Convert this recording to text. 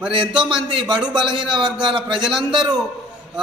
మరి ఎంతోమంది బడుగు బలహీన వర్గాల ప్రజలందరూ.